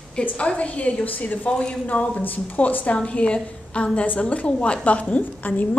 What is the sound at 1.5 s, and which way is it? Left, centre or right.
Speech, left.